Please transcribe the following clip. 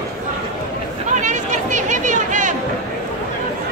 Come on, I just gotta stay heavy on him.